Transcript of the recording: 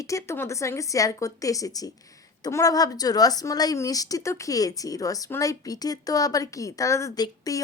পিঠে তোমাদের সঙ্গে শেয়ার করতে এসেছি। তোমরা ভাবছো রসমালাই মিষ্টি তো খেয়েছি, রসমালাই পিঠে তো আবার কি, তারা তো দেখতেই।